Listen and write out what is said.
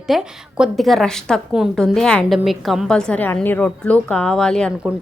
కొద్దిగా రష్ తక్కువ ఉంటుంది. అండ్ మీకు కంపల్సరీ అన్ని రొట్లు కావాలి అనుకుంటే.